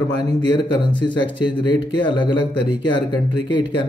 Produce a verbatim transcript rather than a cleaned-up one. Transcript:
Determining their currencies exchange rate के अलग अलग तरीके हर कंट्री के। It can.